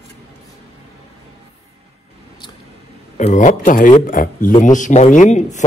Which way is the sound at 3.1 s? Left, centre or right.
Left.